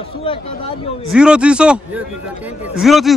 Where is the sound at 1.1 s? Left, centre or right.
Centre.